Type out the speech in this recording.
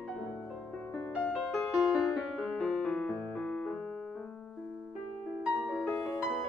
(no speech)